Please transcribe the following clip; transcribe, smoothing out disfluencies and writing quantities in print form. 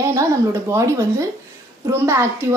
ஏன்னா நம்மளோட பாடி வந்து ரொம்ப ஆக்டிவாக.